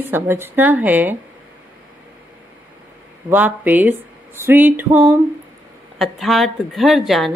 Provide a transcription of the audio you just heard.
समझना है। वापस स्वीट होम अर्थात घर जाना।